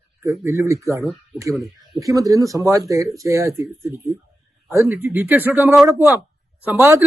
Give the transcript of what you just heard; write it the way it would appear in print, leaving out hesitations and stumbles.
വെല്ലുവിളിക്കുകയാണ് മുഖ്യമന്ത്രി. മുഖ്യമന്ത്രി ഇന്ന് സംവാദം ചെയ്യാത്ത സ്ഥിതിക്ക് അതിന് ഡീറ്റെയിൽസിലോട്ട് നമുക്ക് അവിടെ പോവാം. സംവാദത്തിൽ.